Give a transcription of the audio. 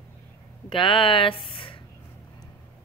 Gus.